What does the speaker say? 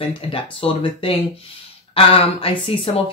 And that sort of a thing. I see some of